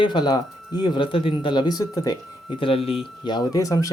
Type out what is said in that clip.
ಫಲ ಈ ವ್ರತದಿಂದ ಲಭಿಸುತ್ತದೆ. ಇದರಲ್ಲಿ ಯಾವುದೇ ಸಂಶಯ.